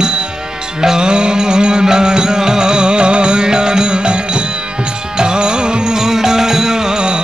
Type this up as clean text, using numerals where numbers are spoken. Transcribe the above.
Ram Narayan Ram Narayan.